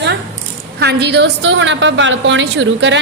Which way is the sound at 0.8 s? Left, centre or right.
Right.